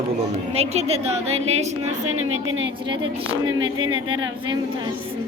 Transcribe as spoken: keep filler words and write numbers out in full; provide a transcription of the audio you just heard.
Bulunuyor. Mekke'de doğdu. elli yaşından sonra Medine'ye hicret etti. Şimdi Medine'de Ravza-i Mutahharası'nda.